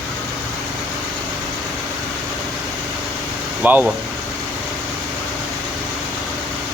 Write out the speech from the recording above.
เว้าบ่